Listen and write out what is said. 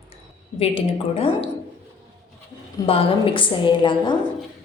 వీటిని కూడా బాగా మిక్స్ అయ్యేలాగా.